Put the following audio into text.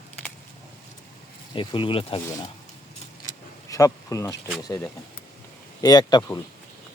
এই ফুলগুলো থাকবে না, সব ফুল নষ্ট হয়ে গেছে। এই দেখেন, এই একটা ফুল।